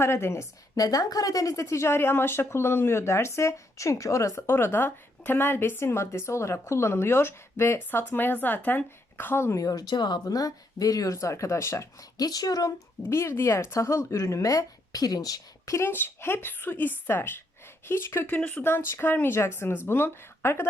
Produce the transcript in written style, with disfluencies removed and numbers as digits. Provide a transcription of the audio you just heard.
Karadeniz. Neden Karadeniz'de ticari amaçla kullanılmıyor derse, çünkü orada temel besin maddesi olarak kullanılıyor ve satmaya zaten kalmıyor cevabını veriyoruz arkadaşlar. Geçiyorum bir diğer tahıl ürünüme, pirinç. Pirinç hep su ister. Hiç kökünü sudan çıkarmayacaksınız bunun. Arkadaşlar.